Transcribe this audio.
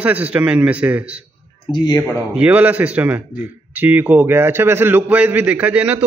सा सिस्टम है इनमें से? जी ये पड़ा हुआ। ये वाला सिस्टम है जी, ठीक हो गया। अच्छा वैसे लुक वाइज भी देखा जाए ना तो।